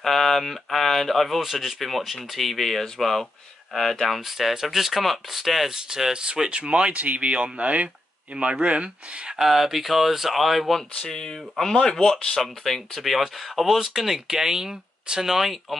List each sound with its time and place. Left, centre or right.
0.0 s speech: centre; by 9.3 s right
9.4 s speech: centre
11.0 s speech: centre
12.4 s speech: centre